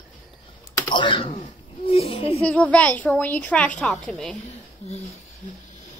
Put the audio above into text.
This is revenge for when you trash talk to me.